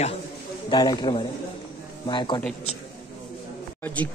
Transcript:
Director हमारे my cottage.